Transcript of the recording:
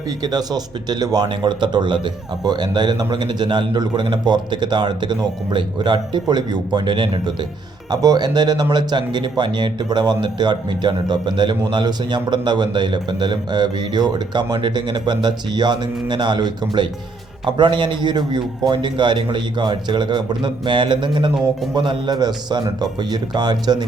PK Das ഹോസ്പിറ്റലിൽ വാണിയംകുളത്താട്ടുള്ളത്. അപ്പോൾ എന്തായാലും നമ്മളിങ്ങനെ ജനാലിന്റെ ഉള്ളിൽ കൂടെ ഇങ്ങനെ പുറത്തേക്ക് താഴത്തേക്ക് നോക്കുമ്പോഴേ ഒരു അടിപൊളി വ്യൂ പോയിന്റ് തന്നെയാണ് കേട്ടോ. അപ്പോൾ എന്തായാലും നമ്മളെ ചങ്കിന് പനിയായിട്ട് ഇവിടെ വന്നിട്ട് അഡ്മിറ്റാണ് കേട്ടോ. അപ്പോൾ എന്തായാലും 3-4 ദിവസം ഞാൻ ഇവിടെ ഉണ്ടാവും എന്തായാലും. അപ്പോൾ എന്തായാലും വീഡിയോ എടുക്കാൻ വേണ്ടിയിട്ട് ഇങ്ങനെ ഇപ്പോൾ എന്താ ചെയ്യാന്ന് ഇങ്ങനെ ആലോചിക്കുമ്പോഴേ അപ്പോഴാണ് ഞാൻ ഈ ഒരു വ്യൂ പോയിന്റും കാര്യങ്ങളും ഈ കാഴ്ചകളൊക്കെ ഇവിടുന്ന് മേലെ നിന്ന് ഇങ്ങനെ നോക്കുമ്പോൾ നല്ല രസമാണ് കേട്ടോ. അപ്പോൾ ഈ ഒരു കാഴ്ച.